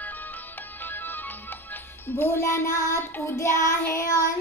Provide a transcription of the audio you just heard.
भोलानाथ उद्या आहे.